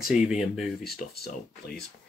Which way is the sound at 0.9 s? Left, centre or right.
Left.